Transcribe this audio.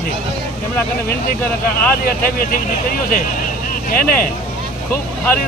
એમના કને વિનંતી કરે કે આ જે 28 28 દીકરીઓ છે એને ખૂબ સારી.